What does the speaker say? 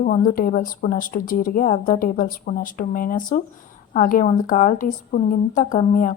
1 table ಸ್ಪೂನಷ್ಟು ಜೀರಿಗೆ, ಅರ್ಧ ಟೇಬಲ್ ಸ್ಪೂನಷ್ಟು ಮೆಣಸು, ಹಾಗೆ ಒಂದು ಕಾಲು ಟೀ ಸ್ಪೂನ್ಗಿಂತ ಕಮ್ಮಿ.